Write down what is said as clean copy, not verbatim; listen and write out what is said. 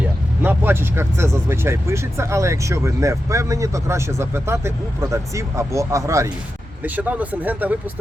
На пачечках це зазвичай пишеться, але якщо ви не впевнені, то краще запитати у продавців або аграріїв. Нещодавно Сингента випустила